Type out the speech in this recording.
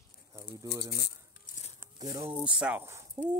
How we do it in the good old South. Ooh.